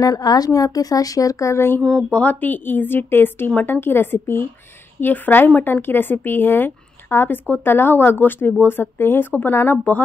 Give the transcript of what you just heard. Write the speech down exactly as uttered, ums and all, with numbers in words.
आज मैं आपके साथ शेयर कर रही हूँ बहुत ही easy tasty mutton की रेसिपी। ये फ्राई मटन की रेसिपी है। आप इसको तला हुआ गोश्त भी बोल सकते हैं। इसको बनाना बहुत।